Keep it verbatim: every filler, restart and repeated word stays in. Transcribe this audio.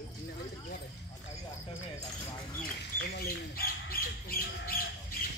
អ្នកលេងទឹកវត្តអត់អីអត់ទៅទេតែស្វាយយូរមកលេង។